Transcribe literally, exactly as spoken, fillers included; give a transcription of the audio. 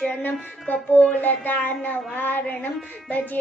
कपोलदानवारणं भजे.